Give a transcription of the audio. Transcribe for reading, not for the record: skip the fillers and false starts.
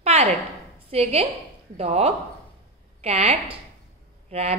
Parrot. Say again, dog, cat, rabbit.